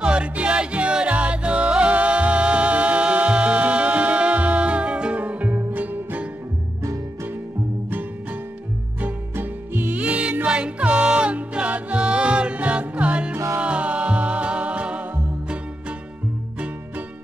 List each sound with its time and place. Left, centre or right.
0.0 s music: right
9.3 s music: right
9.9 s music: right